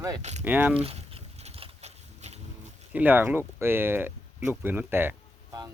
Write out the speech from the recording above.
เลย แม่น ที่แรกลูกปืนมันแตก ฟัง